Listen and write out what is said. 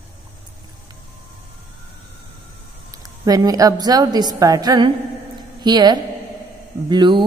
When we observe this pattern, here blue,